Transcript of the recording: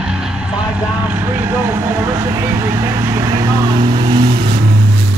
5 down, 3 to go for Larissa Avery. Can she hang on?